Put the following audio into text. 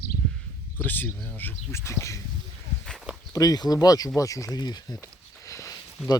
Красивые уже кустики. Приїхали, бачу, вже є. Это. Далі.